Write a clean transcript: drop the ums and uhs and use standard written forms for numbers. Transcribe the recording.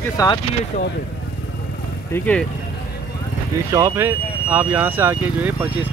के साथ ही ये शॉप है, ठीक है, ये शॉप है, आप यहाँ से आके जो है परचेज।